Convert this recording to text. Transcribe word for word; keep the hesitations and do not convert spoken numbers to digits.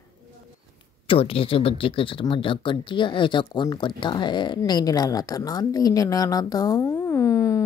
छोटे से बच्चे के साथ मजाक कर दिया, ऐसा कौन करता है। नहीं नहलाना था ना, नहीं नहलाना था।